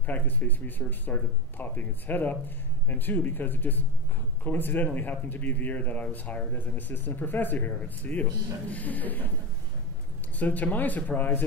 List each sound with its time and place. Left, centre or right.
0.0 s speech: left
10.4 s speech: left